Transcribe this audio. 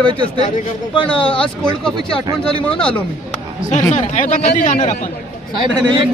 ठेवायची असते, पण आज कोल्ड कॉफीची आठवण झाली म्हणून आलो मी. सर, सर, अयोध्या कधी जाणार आपण? साहेब? नाही.